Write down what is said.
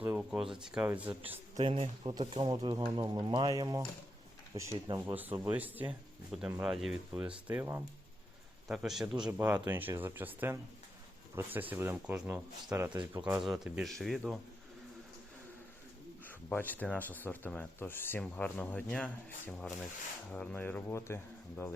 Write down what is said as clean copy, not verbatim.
Можливо, кого зацікавить запчастини по такому двигуну, ми маємо. Пишіть нам в особисті, будемо раді відповісти вам. Також є дуже багато інших запчастин. В процесі будемо кожну старатись показувати більше відео, щоб бачити наш асортимент. Тож всім гарного дня, всім гарної роботи. Далі.